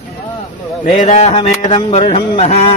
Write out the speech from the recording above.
వేదాహమేదం పురుషం మహా.